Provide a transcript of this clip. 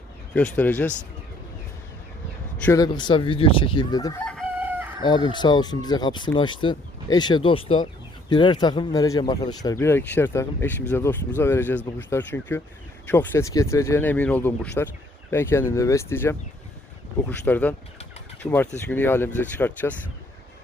Göstereceğiz. Şöyle bir kısa bir video çekeyim dedim. Abim sağ olsun bize kapısını açtı. Eşe dosta birer takım vereceğim arkadaşlar. Birer ikişer takım eşimize dostumuza vereceğiz bu kuşlar. Çünkü çok ses getireceğine emin olduğum kuşlar. Ben kendim de besleyeceğim bu kuşlardan. Cumartesi günü ihalemize çıkartacağız.